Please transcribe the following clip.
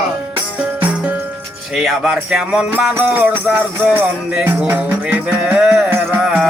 সে আবার কেমন মানুষ যার জন্যে ঘুরে বেড়ায়।